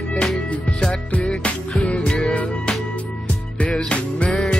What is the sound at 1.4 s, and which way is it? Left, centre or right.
Music, left.